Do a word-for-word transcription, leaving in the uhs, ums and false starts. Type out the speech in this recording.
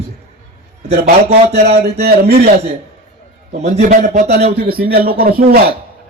અત્યારે બાળકો અત્યારે આ રીતે રમી રહ્યા છે, તો મંજીભાઈને પોતાને એવું થયું કે સિનિયર લોકોનો શું વાત.